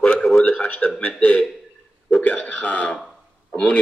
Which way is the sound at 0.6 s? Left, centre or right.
Left.